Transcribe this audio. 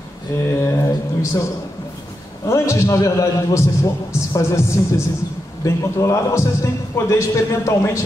Então isso antes, na verdade, de você fazer a síntese bem controlada, você tem que poder experimentalmente